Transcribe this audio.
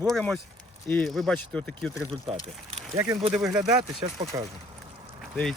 Боремось, і ви бачите отакі от результати. Як він буде виглядати, зараз покажу. Дивіться.